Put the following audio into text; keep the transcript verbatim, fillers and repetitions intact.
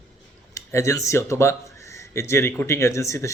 Agency অথবা যে recruiting এজেন্সিতে।